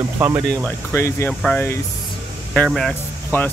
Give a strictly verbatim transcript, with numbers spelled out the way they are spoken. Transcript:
Plummeting like crazy in price. Air Max Plus.